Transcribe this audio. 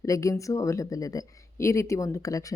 Leggings available ಇದೆ. ಈ ರೀತಿ ಒಂದು ಕಲೆಕ್ಷನ್.